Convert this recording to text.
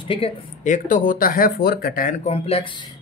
ठीक है। एक तो होता है for cation complex.